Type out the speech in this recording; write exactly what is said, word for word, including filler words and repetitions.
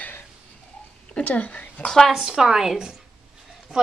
It's a class five.